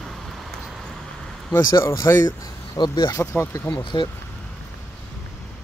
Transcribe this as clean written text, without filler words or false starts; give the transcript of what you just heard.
مساء الخير، ربي يحفظكم ويعطيكم الخير.